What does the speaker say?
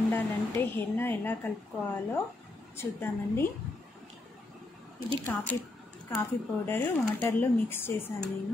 ఉండాలంటే హెన్నా ఎలా కలుపుకోవాలో చూద్దామండి. ఇది కాఫీ పౌడరు వాటర్లో మిక్స్ చేశాను నేను.